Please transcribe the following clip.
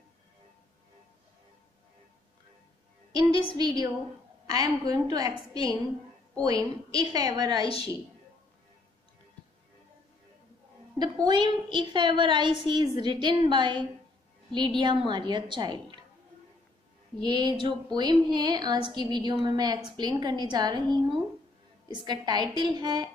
In this video, I am going to explain poem If Ever I See. The poem If Ever I See is written by Lydia Maria Child. ये जो poem है आज की video में मैं explain करने जा रही हूँ, इसका टाइटल है।